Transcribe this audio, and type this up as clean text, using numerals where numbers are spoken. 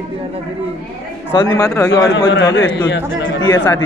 सन्नी मात्र हो कि अरू पनि छ कि यस्तो तिया साथी?